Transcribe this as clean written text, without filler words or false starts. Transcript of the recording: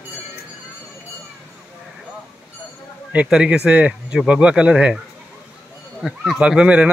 एक तरीके से जो भगवा कलर है, भगवे में रहना।